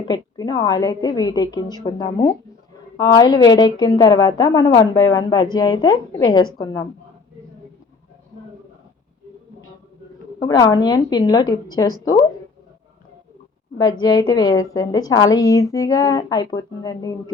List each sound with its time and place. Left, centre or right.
0.1 s speech: centre
10.4 s speech: centre
14.0 s speech: centre